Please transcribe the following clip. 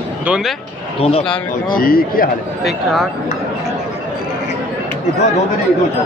दोंदे? दोंदा। जी, क्या हाल है? ठीक ठाक। इधर दोंदे नहीं, इधर।